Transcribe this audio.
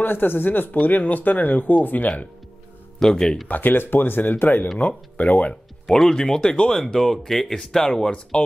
De estas escenas podrían no estar en el juego final. Ok, ¿para qué las pones en el tráiler, no? Pero bueno. Por último, te comento que Star Wars